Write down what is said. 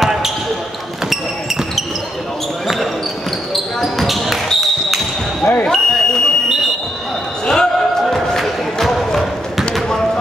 Hey.